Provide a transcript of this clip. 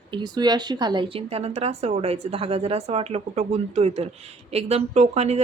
ही सुई अशी घालायची आणि त्यानंतर असं ओढायचं. धागा जर असं वाटलं कुठं गुंततोय तर एकदम टोकाने.